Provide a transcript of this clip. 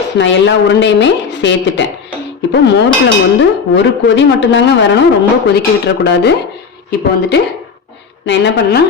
நான் எல்லா உருண்டையுமே சேர்த்துட்டேன். இப்போ மோர் குழம்பு வந்து ஒரு கொதி மட்டும்தாங்க வரணும், ரொம்ப கொதிக்க விட்டுறக்கூடாது. இப்போ வந்துட்டு நான் என்ன பண்ணேன்னா,